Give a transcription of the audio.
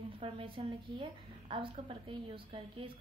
Information लिखी है। आप इसको पढ़कर यूज़ करके।